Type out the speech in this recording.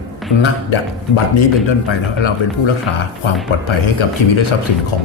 ณจากบัดนี้เป็นต้นไปนะเราเป็นผู้รักษาความปลอดภัยให้กับชีวิตและทรัพย์สินของ